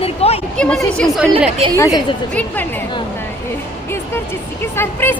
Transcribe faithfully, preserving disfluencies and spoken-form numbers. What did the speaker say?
இருக்கோம். முக்கியமான விஷயம் சொல்ல. ஆ, சரி, சரி, சரி. வெயிட் பண்ணு. எஸ்தர் சித்திக்கு சர்ப்ரைஸ்.